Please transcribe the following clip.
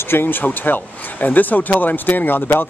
Exchange Hotel. And this hotel that I'm standing on, the balcony